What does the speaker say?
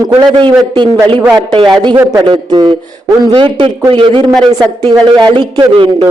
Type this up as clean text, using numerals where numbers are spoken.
குலதெய்வத்தின் வழிபாட்டை அதிகப்படுத்து. உன் வீட்டிற்குள் எதிர்மறை சக்திகளை அழிக்க வேண்டும்.